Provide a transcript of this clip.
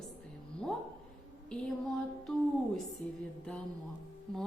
І матусі віддамо.